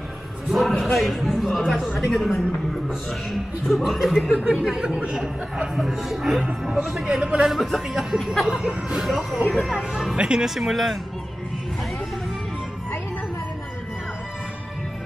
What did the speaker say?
Join us as we Pagpasok natin ganun. Tapos nag-end wala naman sa kiya. Ayun na simulan. Ayun na, meron na.